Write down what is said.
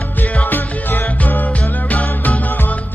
Care, tolerant.